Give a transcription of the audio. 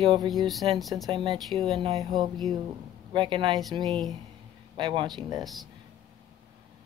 Over you since I met you, and I hope you recognize me by watching this.